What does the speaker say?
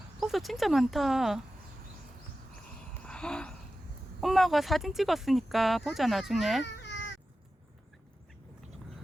버섯 진짜 많다. 엄마가 사진 찍었으니까 보자, 나중에.